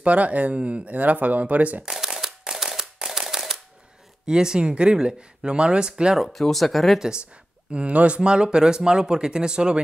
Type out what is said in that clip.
Dispara en ráfaga, me parece. Y es increíble. Lo malo es, claro, que usa carretes. No es malo, pero es malo porque tiene solo